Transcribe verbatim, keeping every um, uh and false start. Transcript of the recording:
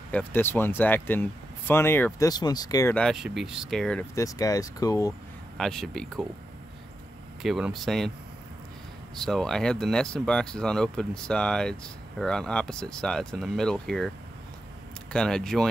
If this one's acting funny or if this one's scared, I should be scared. If this guy's cool, I should be cool. Get what I'm saying? So I have the nesting boxes on open sides, or on opposite sides in the middle here, kind of joined.